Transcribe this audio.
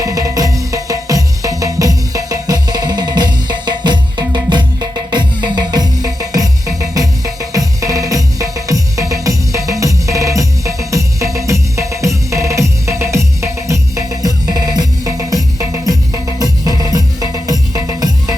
(no speech)